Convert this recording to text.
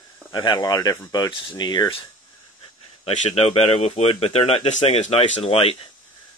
I've had a lot of different boats in the years. I should know better with wood, but they're not. This thing is nice and light.